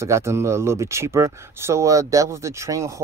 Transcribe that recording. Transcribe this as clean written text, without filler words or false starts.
I got them a little bit cheaper. So that was the Trainho